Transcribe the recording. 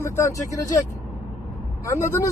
Çekilecek. Anladınız?